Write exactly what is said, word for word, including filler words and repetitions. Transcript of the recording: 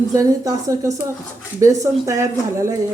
झणझणीत असं कसं बेसन तयार झालेलं आहे.